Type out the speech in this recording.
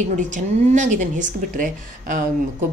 ಈಗ ನೋಡಿ, ಚೆನ್ನಾಗಿ ಇದನ್ನು ಹಿಸ್ಕಿಬಿಟ್ರೆ ಕೊಬ್ಬರಿ.